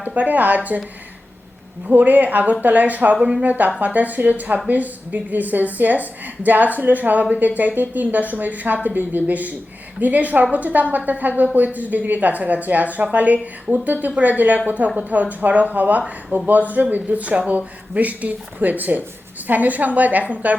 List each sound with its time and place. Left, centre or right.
0.0 s speech: right
1.9 s a woman's voice: right